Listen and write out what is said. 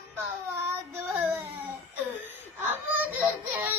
అమ్మ.